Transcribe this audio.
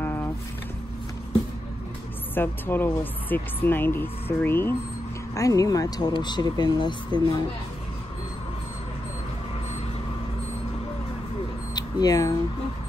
Subtotal was $6.93. I knew my total should have been less than that. Yeah.